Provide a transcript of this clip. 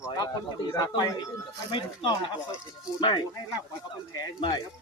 บางคนจะไปไม่ถูกต้องนะครับ ไม่ ให้รากฝอยเขาเป็นแผล ไม่